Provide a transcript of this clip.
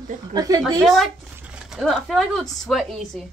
Okay, I feel like it would sweat easy.